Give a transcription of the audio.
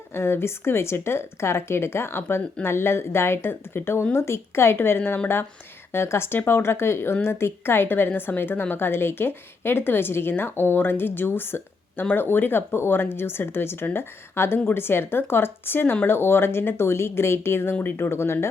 Whisk വെച്ചിട്ട് കറക്കിയെടുക്കുക. അപ്പം നല്ല ഇതായിട്ട് കിട്ടും. ഒന്ന് തിക്കായിട്ട് വരുന്ന നമ്മുടെ കസ്റ്റേർഡ് പൗഡറൊക്കെ ഒന്ന് തിക്കായിട്ട് വരുന്ന സമയത്ത് നമുക്കതിലേക്ക് എടുത്ത് വെച്ചിരിക്കുന്ന ഓറഞ്ച് ജ്യൂസ്, നമ്മൾ 1 cup orange juice എടുത്ത് വെച്ചിട്ടുണ്ട്. അതും കൂടി ചേർത്ത് കുറച്ച് നമ്മൾ ഓറഞ്ചിന്റെ തൊലി ഗ്രേറ്റ് ചെയ്തതും കൂടി ഇട്ട് കൊടുക്കുന്നുണ്ട്.